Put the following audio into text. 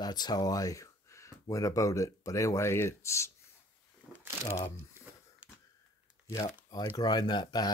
That's how I went about it. But anyway, it's, yeah, I grind that back.